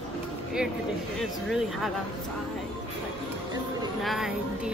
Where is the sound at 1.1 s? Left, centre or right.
Centre.